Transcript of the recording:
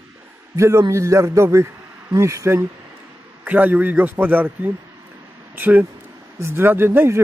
Wielomiliardowych niszczeń kraju i gospodarki, czy zdrady.